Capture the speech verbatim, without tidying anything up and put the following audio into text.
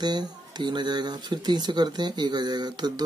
हैं तीन आ जाएगा, फिर तीन से करते हैं एक आ जाएगा, तो दो।